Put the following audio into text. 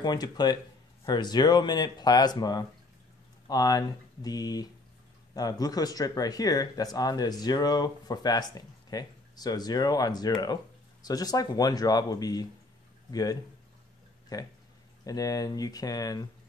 Going to put her 0-minute plasma on the glucose strip right here that's on the 0 for fasting, okay? So 0 on 0. So just like one drop would be good, okay? And then you can